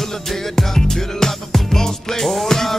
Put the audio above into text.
Till the day I die, live the life of a boss player. All I